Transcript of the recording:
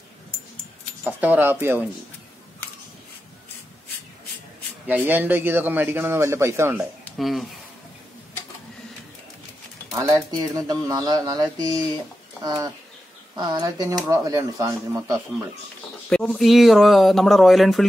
Customer happy ആവുകയും ചെയ്യും. ഈ 5000 രൂപയ്ക്ക് ഇതൊക്കെ മേടിക്കണമെന്ന് വല്ല പൈസ വേണ്ടേ? 4750, 4500 രൂപ വിലയുണ്ട് സാധനത്തിന് മൊത്തം അസംബ്ലി. ഇപ്പം ഈ നമ്മുടെ റോയൽ എൻഫീൽഡ്.